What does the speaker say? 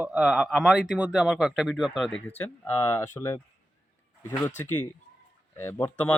আমার ইতিমধ্যে আমার কয়েকটা ভিডিও আপনারা দেখেছেন। আসলে বিষয়টা হচ্ছে কি, বর্তমান।